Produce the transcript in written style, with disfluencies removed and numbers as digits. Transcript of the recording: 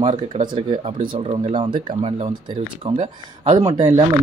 Mark கிடச்சிருக்கு அப்படின்னு சொல்கிறவங்க எல்லாம் வந்து கமெண்டில் வந்து தெரிவிச்சுக்கோங்க. அது மட்டும் இல்லாமல்.